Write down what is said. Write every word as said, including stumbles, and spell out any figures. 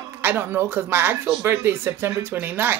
I don't know, because my actual birthday is September twenty-ninth.